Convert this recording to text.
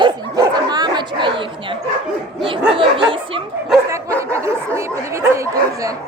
Це мамочка їхня. Їх було вісім. Ось так вони підросли. Подивіться, які вже.